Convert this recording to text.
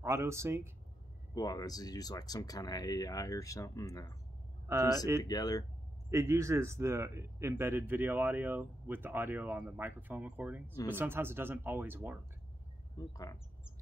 Autosync. Well, does it use like some kind of AI or something to piece it together? It uses the embedded video audio with the audio on the microphone recordings, but sometimes it doesn't always work. Okay.